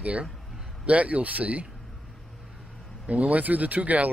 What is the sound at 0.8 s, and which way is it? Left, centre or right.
Speech, right.